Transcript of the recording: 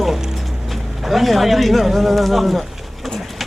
Та ні, Андрій, на, на, на, на, на, на.